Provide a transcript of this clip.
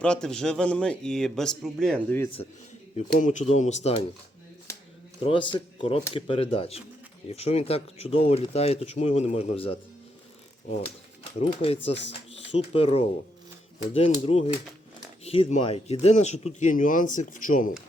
Брати вживаними і без проблем. Дивіться, в якому чудовому стані. Тросик коробки передач. Якщо він так чудово літає, то чому його не можна взяти? От. Рухається суперово. Один, другий хід мають. Єдине, що тут є нюансик в чому.